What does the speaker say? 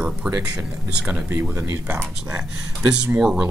Prediction is going to be within these bounds of that. This is more